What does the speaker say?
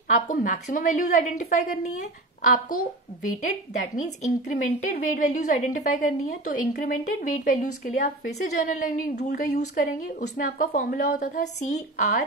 आपको maximum values identify करनी है, आपको weighted that means incremented weight values identify करनी है। तो incremented wait values के लिए आप फिर से general learning rule का यूज करेंगे। उसमें आपका फॉर्मूला होता था CR।